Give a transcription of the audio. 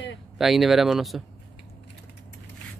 Ben yine veremem onu.